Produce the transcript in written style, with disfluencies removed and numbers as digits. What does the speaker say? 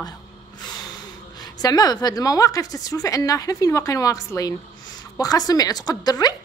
زعما في هاد المواقف تتشوفي ان حنا فين باقيين واصلين، واخا سمعت الدري.